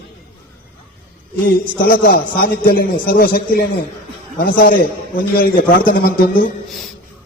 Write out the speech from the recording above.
ಈ ಸ್ಥಳದ ಸಾನ್ನಿಧ್ಯಲೇನು ಸರ್ವಶಕ್ತಿಲೇನು ಮನಸಾರೆ ಒಂದುಗಳಿಗೆ ಪ್ರಾರ್ಥನೆ ಮಂತೊಂದು.